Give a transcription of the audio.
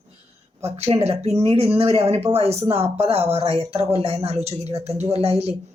പക്ഷേ ഉണ്ടല്ലോ, പിന്നീട് ഇന്ന് വരെ അവനിപ്പോൾ വയസ്സ് 40 ആവാറായി. എത്ര കൊല്ലമായെന്ന് ആലോചിച്ച് നോക്കി, 25 കൊല്ലമായില്ലേ.